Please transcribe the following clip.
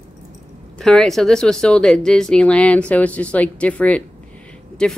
All right, so this was sold at Disneyland, so it's just like different